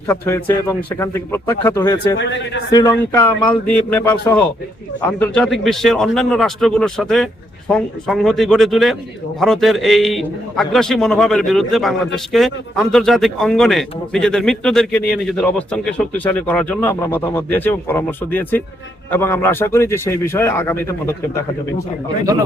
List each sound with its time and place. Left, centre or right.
0.1 s a man's voice: centre
2.1 s speech: left
2.6 s a man's voice: centre